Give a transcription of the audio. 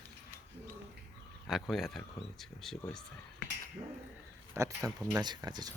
알콩이와 달콩이 지금 쉬고 있어요. 따뜻한 봄 날씨가 아주.